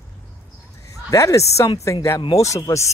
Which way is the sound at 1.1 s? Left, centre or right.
Left.